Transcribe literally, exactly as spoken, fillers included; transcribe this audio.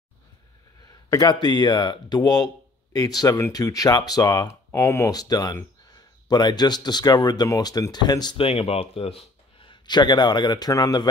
I got the uh, DeWalt eight seven two chop saw almost done, but I just discovered the most intense thing about this. Check it out. I gotta turn on the